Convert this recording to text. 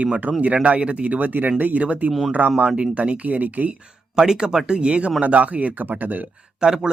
மற்றும் 2022-23ஆம் ஆண்டின் தணிக்கை அறிக்கை படிக்கப்பட்டு ஏகமனதாக ஏற்கப்பட்டது. தற்பொழுது.